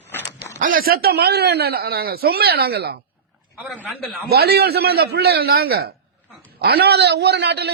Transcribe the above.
அங்க செத்த மாதிரி நாங்க சொம்மையா நாங்கெல்லாம் வலிகள் சுமந்த பிள்ளைகள் நாங்க. அனாதை ஒவ்வொரு நாட்டிலும்.